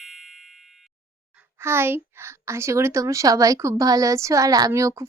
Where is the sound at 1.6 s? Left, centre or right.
Right.